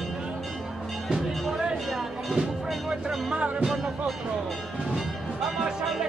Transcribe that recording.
Y por ella, como sufren nuestras madres por nosotros. Vamos a echarle.